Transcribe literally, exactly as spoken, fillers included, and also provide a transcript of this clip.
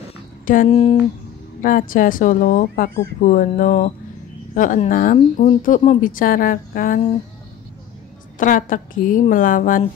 Dan Raja Solo Pakubuwono keenam untuk membicarakan strategi melawan.